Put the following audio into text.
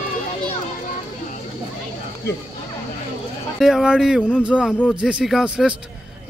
अगाडि हुनुहुन्छ हाम्रो जेसिका श्रेष्ठ।